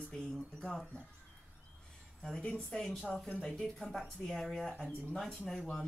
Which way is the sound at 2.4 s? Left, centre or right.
Left.